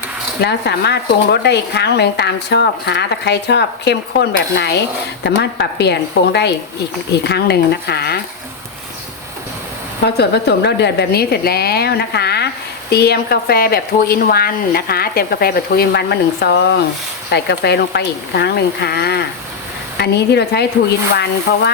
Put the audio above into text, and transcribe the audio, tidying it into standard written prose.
เราสามารถปรุงรสได้อีกครั้งหนึ่งตามชอบค่ะถ้าใครชอบเข้มข้นแบบไหน สามารถปรับเปลี่ยนปรุงได้อีกครั้งหนึ่งนะคะ พอส่วนผสมเราเดือดแบบนี้เสร็จแล้วนะคะ เตรียมกาแฟแบบ 2 in 1 นะคะ เตรียมกาแฟแบบ 2 in 1 มาหนึ่งซอง ใส่กาแฟลงไปอีกครั้งหนึ่งค่ะ อันนี้ที่เราใช้ 2 in 1 เพราะว่า